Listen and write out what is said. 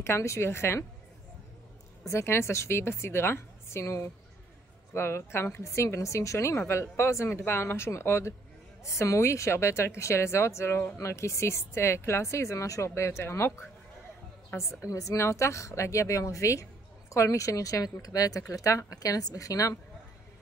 כאן בשבילכם. זה הכנס השביעי בסדרה, עשינו כבר כמה כנסים בנושאים שונים, אבל פה זה מדובר על משהו מאוד סמוי, שהרבה יותר קשה לזהות, זה לא נרקיסיסט קלאסי, זה משהו הרבה יותר עמוק. אז אני מזמינה אותך להגיע ביום רביעי, כל מי שנרשמת מקבלת הקלטה, הכנס בחינם.